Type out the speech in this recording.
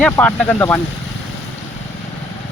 पाटनकन दबानी।